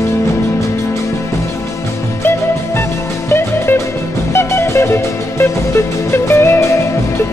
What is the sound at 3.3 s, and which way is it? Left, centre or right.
Music, left.